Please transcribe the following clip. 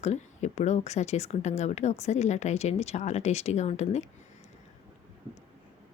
ఎప్పుడో ఒకసారి చేసుకుంటాం కాబట్టి ఒకసారి ఇలా ట్రై చేయండి, చాలా టేస్టీగా ఉంటుంది.